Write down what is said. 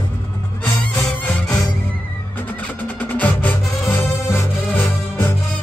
(no speech)